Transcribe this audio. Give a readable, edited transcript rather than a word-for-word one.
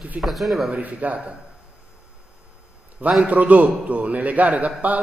Certificazione va verificata. Va introdotto nelle gare d'appalto.